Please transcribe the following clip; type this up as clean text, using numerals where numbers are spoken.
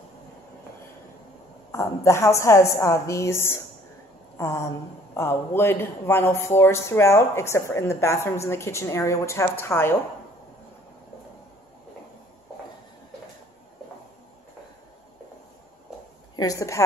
The house has these wood vinyl floors throughout, except for in the bathrooms and the kitchen area, which have tile. Here's the